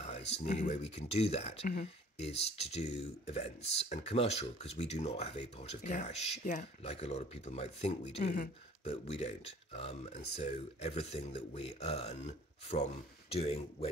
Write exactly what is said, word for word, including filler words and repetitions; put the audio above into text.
And the only way we can do that mm-hmm. is to do events and commercial, because we do not have a pot of Yeah, cash, yeah. like a lot of people might think we do, mm-hmm. but we don't. Um, and so everything that we earn from doing weddings